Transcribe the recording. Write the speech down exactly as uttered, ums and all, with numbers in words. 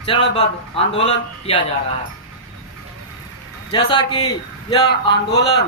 चरणबद्ध आंदोलन किया जा रहा है। जैसा कि यह आंदोलन।